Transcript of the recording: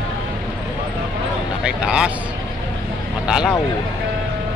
Nakay taas. Matalaw.